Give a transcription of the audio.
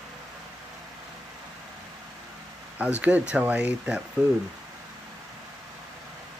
I was good till I ate that food.